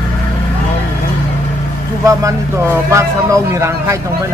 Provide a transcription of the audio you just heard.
Chubamani to baksa nokni rang hai tongbai.